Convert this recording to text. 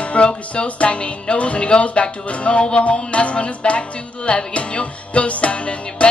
Broke, he's so stagnant, he knows when he goes back to his mobile home. That's when it's back to the lab again. Your ghost sound and your